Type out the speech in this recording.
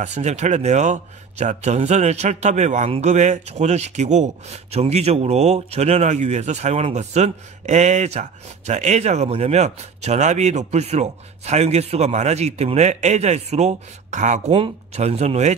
선생님 틀렸네요. 자, 전선을 철탑의 완급에 고정시키고 정기적으로 절연하기 위해서 사용하는 것은 애자. 자, 애자가 뭐냐면 전압이 높을수록 사용 개수가 많아지기 때문에 애자일수록 가공 전선로에.